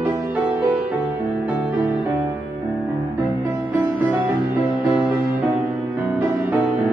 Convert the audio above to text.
(no speech)